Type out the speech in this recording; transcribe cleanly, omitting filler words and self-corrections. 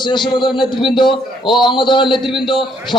স্বেচ্ছাসেবক দলের নেতৃবৃন্দ ও অঙ্গ দলের নেতৃবৃন্দ।